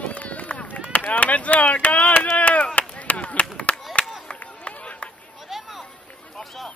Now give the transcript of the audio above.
Queda mezz'ora, carajo!